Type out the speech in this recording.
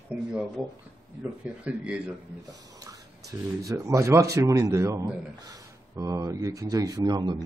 공유하고 이렇게 할 예정입니다. 이제 마지막 질문인데요. 네네. 이게 굉장히 중요한 겁니다.